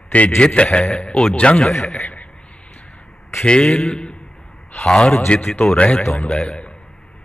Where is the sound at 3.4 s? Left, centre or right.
Left.